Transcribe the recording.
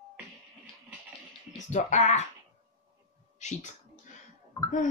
Ist doch. Ah! Shit.